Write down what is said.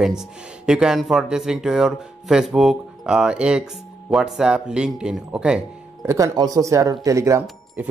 You can forward this link to your Facebook, X, WhatsApp, LinkedIn. Okay, you can also share Telegram.